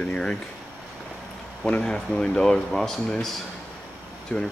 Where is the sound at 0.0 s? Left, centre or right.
Centre.